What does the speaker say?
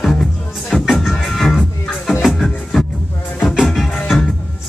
So I was thinking it's like my favorite thing to come over and I come and.